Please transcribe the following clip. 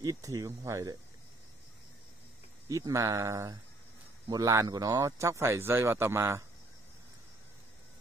Ít thì không phải đấy. Ít mà một làn của nó chắc phải rơi vào tầm.